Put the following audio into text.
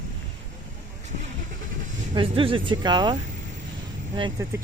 Ось дуже цікаво. Гляньте, такі.